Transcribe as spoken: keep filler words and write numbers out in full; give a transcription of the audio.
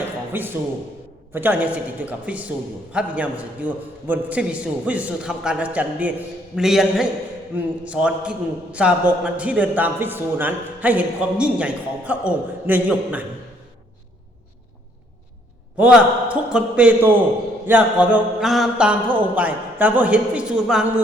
ของพระเยซู พระเจ้ายังสถิตอยู่กับพระเยซูอยู่ พระวิญญาณบริสุทธิ์อยู่บนพระเยซู พระเยซูทำการอัศจรรย์เรียนให้สอนกินสาวกนั้นที่เดินตามพระเยซูนั้น ให้เห็นความยิ่งใหญ่ของพระองค์ในยุคนั้น เพราะว่าทุกคนเปโตรยากอบตามตามพระองค์ไป แต่พอเห็นพระเยซูวางมือ